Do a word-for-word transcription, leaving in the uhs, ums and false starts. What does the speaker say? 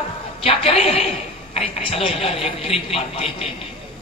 क्या करें? अरे चलो यार, एक ट्रिक मारते हैं।